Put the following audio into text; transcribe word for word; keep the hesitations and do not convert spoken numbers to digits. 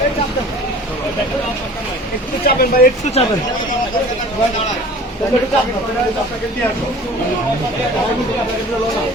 একটু চাপেন ভাই, একটু চাপেন।